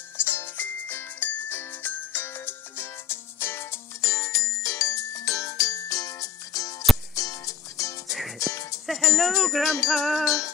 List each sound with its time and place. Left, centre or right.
0.2 s music: left
8.8 s speech: centre
9.8 s music: centre